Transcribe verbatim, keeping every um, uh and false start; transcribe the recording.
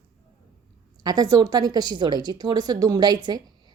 आता जोडताना कशी जोडायची, थोडंसं दुमडायचं आहे.